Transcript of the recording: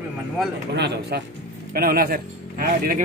Manual eh. Una sa usa. Kana una, sir. Ah, di na.